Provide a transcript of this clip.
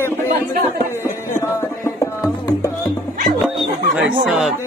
भाई साहब।